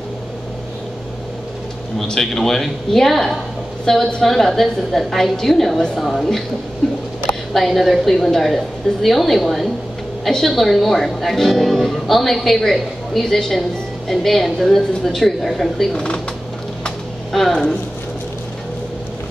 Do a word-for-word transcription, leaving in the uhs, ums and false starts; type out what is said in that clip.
You want to take it away? Yeah. So what's fun about this is that I do know a song by another Cleveland artist. This is the only one. I should learn more, actually. All my favorite musicians and bands, and this is the truth, are from Cleveland. Um,